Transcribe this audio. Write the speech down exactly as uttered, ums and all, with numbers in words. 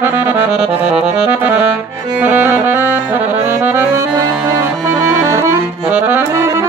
(no speech)